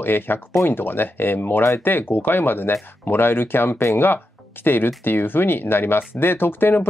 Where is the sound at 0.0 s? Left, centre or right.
Left.